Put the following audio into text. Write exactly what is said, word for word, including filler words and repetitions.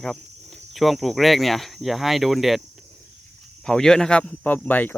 ครับ ช่วงปลูกแรกเนี่ยอย่าให้โดนแดด เผาเยอะนะครับเพราะใบ